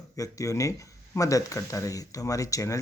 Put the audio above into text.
વ્યક્તિઓની મદદ કરતા રહીએ. તો અમારી ચેનલ.